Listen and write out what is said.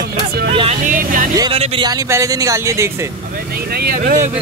ये इन्होंने बिरयानी पहले से निकाल ली है देख से। नहीं, अभी।